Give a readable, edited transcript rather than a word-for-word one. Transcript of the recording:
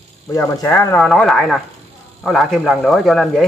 Bây giờ mình sẽ nói lại nè, nói lại thêm lần nữa cho nên dễ.